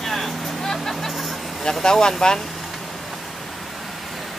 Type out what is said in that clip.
Nggak ketahuan, Pan.